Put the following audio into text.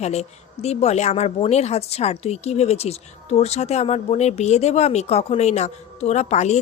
ফেলে। দীপ বলে, আমার বোনের হাত ছাড়, তুই কি ভেবেছিস তোর সাথে আমার বোনের বিয়ে দেবো আমি? কখনোই না, তোরা পালিয়ে।